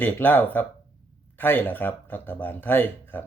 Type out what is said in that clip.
เลขลาวครับ ไทยล่ะครับ รัฐบาลไทยครับ